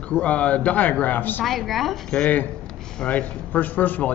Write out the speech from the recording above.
Digraphs. Digraphs. Okay. All right. First of all,